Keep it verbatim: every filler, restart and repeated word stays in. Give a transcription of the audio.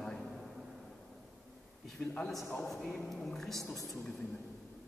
Ich will alles aufgeben, um Christus zu gewinnen.